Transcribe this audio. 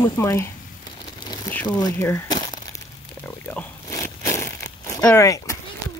With my controller here. There we go. All right.